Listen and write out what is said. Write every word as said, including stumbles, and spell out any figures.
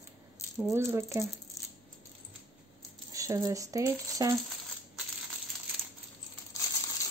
Вузлики. Шелестить все.